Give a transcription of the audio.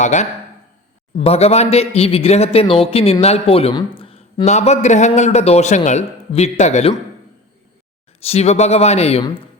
ഭഗവാന്റെ ഈ വിഗ്രഹത്തെ നോക്കി നിന്നാൽ പോലും നവഗ്രഹങ്ങളുടെ ദോഷങ്ങൾ വിട്ടകലും. ശിവഭഗവാനെയും